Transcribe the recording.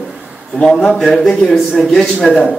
Kumandan perde gerisine geçmeden.